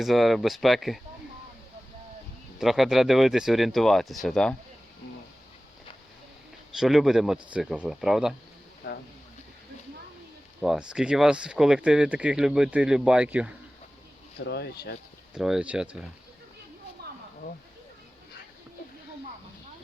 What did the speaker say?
Зараз безпеки. Трохи треба дивитися, орієнтуватися, так? Що любите мотоцикл, правда? Так. Клас. Скільки у вас в колективі таких любителів байків? Троє, четверо. Троє, четверо.